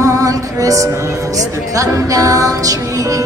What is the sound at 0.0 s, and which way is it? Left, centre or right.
Music, right.